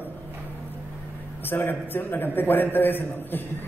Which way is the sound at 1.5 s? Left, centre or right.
Left.